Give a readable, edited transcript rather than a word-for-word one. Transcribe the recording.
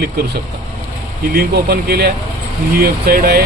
Click करू शकता. ही link open केली आहे. ही वेबसाईट आहे.